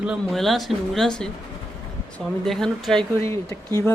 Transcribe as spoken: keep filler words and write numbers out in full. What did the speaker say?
ময়লা আছে, নোংরা আছে। সো আমি দেখানোর ট্রাই করি এটা কীভাবে।